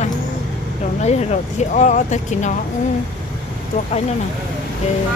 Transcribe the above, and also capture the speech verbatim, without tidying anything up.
Rồi nó rồi thì ở ta kia nó ừ tua cái nó nè.